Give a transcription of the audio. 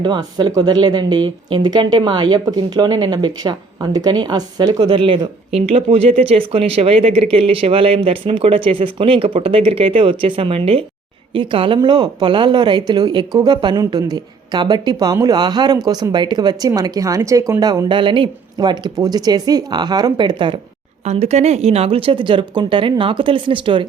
అస్సలు కుదరలేదండి. ఎందుకంటే మా అయ్యప్పకి ఇంట్లోనే నిన్న భిక్ష, అందుకని అస్సలు కుదరలేదు. ఇంట్లో పూజ అయితే చేసుకుని శివయ్య దగ్గరికి వెళ్ళి శివాలయం దర్శనం కూడా చేసేసుకుని ఇంకా పుట్ట దగ్గరికి అయితే వచ్చేసామండి. ఈ కాలంలో పొలాల్లో రైతులు ఎక్కువగా పని ఉంటుంది కాబట్టి పాములు ఆహారం కోసం బయటకు వచ్చి మనకి హాని చేయకుండా ఉండాలని వాటికి పూజ చేసి ఆహారం పెడతారు. అందుకనే ఈ నాగుల చవితి జరుపుకుంటారని నాకు తెలిసిన స్టోరీ.